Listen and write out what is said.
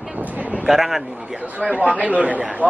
Garangan ini dia. Sesuai wangi lho. Ini dia.